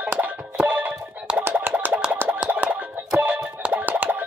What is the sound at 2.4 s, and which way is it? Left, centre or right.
Music, right.